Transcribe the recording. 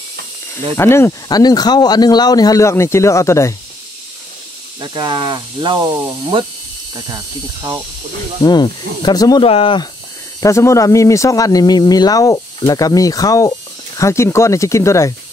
ອັນໜຶ່ງເຂົ້າ ອັນໜຶ່ງເຫຼົ້ານີ້ ຫາເລືອກນີ້ ຈະເລືອກເອົາຕົວໃດ? ແລ້ວກະເຫຼົ້າໝົດ ແລ້ວກະກິນເຂົ້າ. ຄັນສົມມຸດວ່າ ຖ້າສົມມຸດວ່າມີສອງອັນນີ້ ມີເຫຼົ້າ ແລ້ວກະມີເຂົ້າ ຫາກິນກ່ອນນີ້ ຈະກິນຕົວໃດ?